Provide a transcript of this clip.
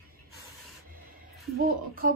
Bu.